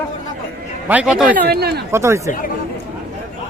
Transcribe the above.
ভাই, কত হয়েছে? কত হয়েছে?